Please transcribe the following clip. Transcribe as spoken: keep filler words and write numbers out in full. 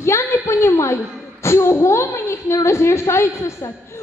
Я не понимаю, чого мені їх не розрішають сосать.